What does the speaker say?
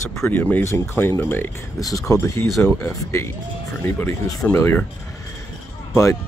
It's a pretty amazing claim to make. This is called the Hizo F8, for anybody who's familiar. But